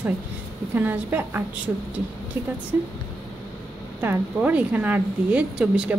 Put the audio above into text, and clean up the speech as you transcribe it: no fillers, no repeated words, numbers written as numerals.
6, এখানে আসবে 68, ঠিক আছে। তারপর এখানে 8 দিয়ে 24কে।